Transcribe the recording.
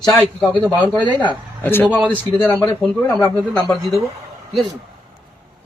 চাই, কাউকে তো বারণ করা যায় না। যদি নেবো, আমাদের স্ক্রিনে দেওয়া নাম্বারে ফোন করবেন, আমরা আপনাদের নাম্বার দিয়ে দেবো, ঠিক আছে?